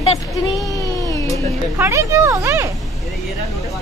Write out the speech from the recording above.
Destiny खड़े क्यों हो गए?